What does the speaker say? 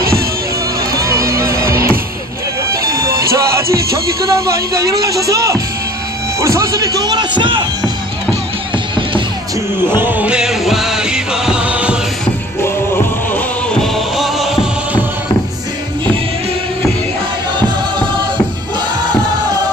자, 아직 경기 끝난 거 아닙니다. 일어나셔서 우리 선수들 응원합시다. 투혼의 라이벌.